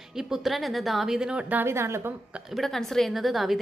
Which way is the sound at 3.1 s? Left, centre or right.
Centre.